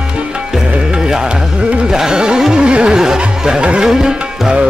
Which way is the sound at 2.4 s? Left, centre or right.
Right.